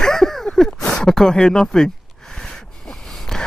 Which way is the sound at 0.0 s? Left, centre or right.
Centre.